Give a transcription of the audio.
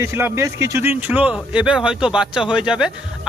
ছিলাম, বেশ কিছুদিন ছিল, এবার হয়তো বাচ্চা হয়ে যাবে।